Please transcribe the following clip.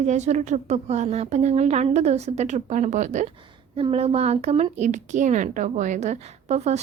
വിചാരിച്ചൊരു trip പോകാമെന്ന്. അപ്പം ഞങ്ങൾ 2 ദിവസത്തെ ട്രിപ്പാണ് പോയത്. നമ്മൾ വാഗമൺ ഇടുക്കിയാണ് കേട്ടോ പോയത്. അപ്പോൾ.